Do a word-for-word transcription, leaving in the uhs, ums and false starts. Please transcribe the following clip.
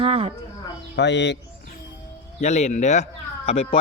หัส พ่อเอก อย่าเล่นเด้อเอาไปปล่อย